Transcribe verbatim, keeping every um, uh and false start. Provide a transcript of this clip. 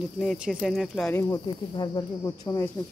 जितनी अच्छे से इनमें फ्लावरिंग होती थी, भर भर के गुच्छों में इसमें।